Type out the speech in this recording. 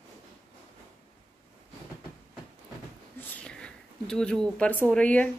जूजू ऊपर सो रही है।